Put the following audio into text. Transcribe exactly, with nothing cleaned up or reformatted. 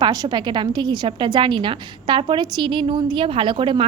পাঁচশো প্যাকেট, আমি ঠিক হিসাবটা জানি না। তারপরে চিনি নুন দিয়ে ভালো করে।